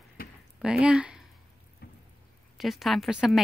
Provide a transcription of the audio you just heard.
But yeah, just time for some